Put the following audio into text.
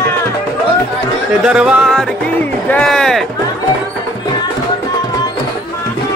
दरबार की जय।